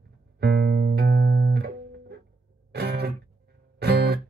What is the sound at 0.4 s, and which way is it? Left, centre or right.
Music, right.